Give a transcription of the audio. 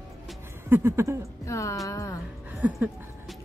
야.